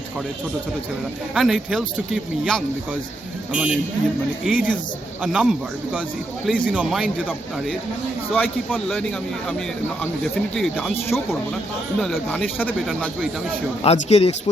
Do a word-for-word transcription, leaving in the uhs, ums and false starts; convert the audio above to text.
করে ছোট ছোট ছেলেরা, and it helps to keep me young because মানে মানে age is a number, because it plays in your mind যেটা আপনার age. So I keep on learning. আমি আমি আমি definitely dance show করবো না, কিন্তু গানের সাথে বেটার নাচবো, এটা আমি শিওর। আজকের এক্সপো।